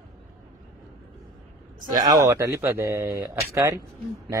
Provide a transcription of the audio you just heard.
Ya hawa watalipa the askari na.